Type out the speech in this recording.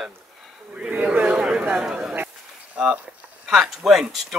We will remember them. Pat Went,